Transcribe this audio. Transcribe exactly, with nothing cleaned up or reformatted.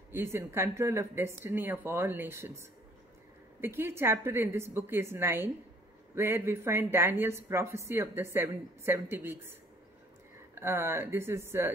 is in control of destiny of all nations. The key chapter in this book is nine, where we find Daniel's prophecy of the seven, seventy weeks. Uh, this is uh,